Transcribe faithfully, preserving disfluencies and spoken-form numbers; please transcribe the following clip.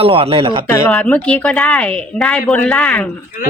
ลอดเลยเหรอครับ ถูกตลอดเมื่อกี้ก็ได้ได้บนล่าง